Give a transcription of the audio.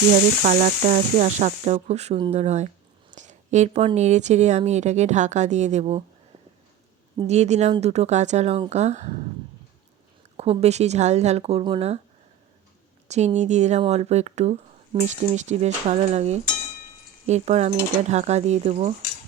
কীভাবে কালারটা আসে আর স্বাদটাও খুব সুন্দর হয়। এরপর নেড়ে চেড়ে আমি এটাকে ঢাকা দিয়ে দেব। দিয়ে দিলাম দুটো কাঁচা লঙ্কা, খুব বেশি ঝাল ঝাল করব না। চিনি দিয়ে দিলাম অল্প একটু, মিষ্টি মিষ্টি বেশ ভালো লাগে। এরপর আমি এটা ঢাকা দিয়ে দেবো।